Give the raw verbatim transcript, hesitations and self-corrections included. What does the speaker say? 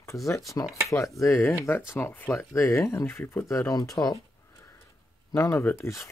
'Cause that's not flat there, that's not flat there, and if you put that on top, none of it is